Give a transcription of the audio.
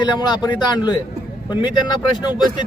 दिल्यामुळे आपण इथं आणलोय. पण मी त्यांना प्रश्न उपस्थित.